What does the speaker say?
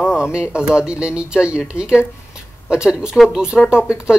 हमें आज़ादी लेनी चाहिए, ठीक है। अच्छा जी, उसके बाद दूसरा टॉपिक था।